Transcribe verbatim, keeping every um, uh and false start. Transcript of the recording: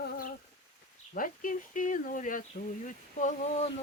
Батьківщину рятують з полону.